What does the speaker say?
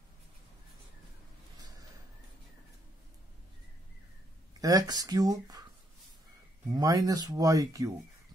X cube minus y cube.